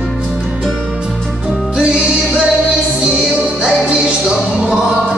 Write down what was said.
Ты бы не сил найти, чтоб мог.